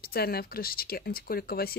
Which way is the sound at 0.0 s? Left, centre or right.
Left.